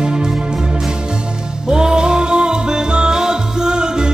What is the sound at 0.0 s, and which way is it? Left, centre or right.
Music, centre.